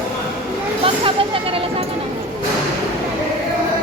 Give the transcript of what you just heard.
पंखा बंद करायला सांगा ना.